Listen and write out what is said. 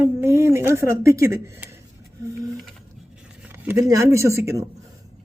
അമ്മേ, നിങ്ങൾ ശ്രദ്ധിക്കത്. ഇതിൽ ഞാൻ വിശ്വസിക്കുന്നു.